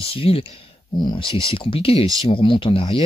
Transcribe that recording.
Civile, bon, c'est compliqué. Si on remonte en arrière,